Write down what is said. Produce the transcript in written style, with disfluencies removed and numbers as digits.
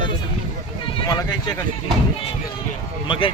तुम्हाला घ्यायची आहे का? मग.